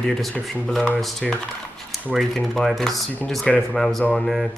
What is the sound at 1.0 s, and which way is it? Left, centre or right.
Speech, centre.